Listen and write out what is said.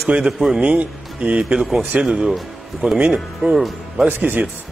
Escolhida por mim e pelo conselho do condomínio por vários quesitos.